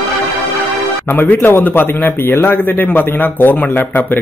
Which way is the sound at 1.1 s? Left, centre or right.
Left.